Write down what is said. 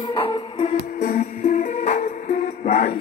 Back.